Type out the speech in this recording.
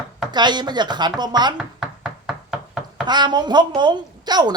ไก่มันจะขันประมาณ 5 โมง 6 โมงเจ๊าน